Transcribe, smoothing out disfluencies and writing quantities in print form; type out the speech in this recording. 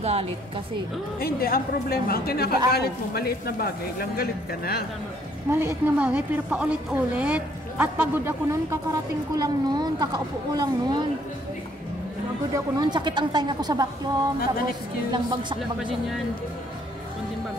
Galit kasi Eh, hindi, ang problema, ang kinakagalit mo, maliit na bagay lang, galit ka na. Maliit na bagay pero paulit-ulit. At pagod ako noon, kakarating ko lang noon, kakaupo ko lang noon. Pagod ako noon, sakit ang tainga ko sa vacuum. Not an excuse. Tapos biglang bagsak-bagsak. Wala pa din yan. Konting.